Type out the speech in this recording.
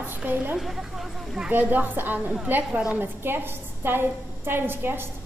Afspelen. We dachten aan een plek waar dan met kerst, tijdens kerst.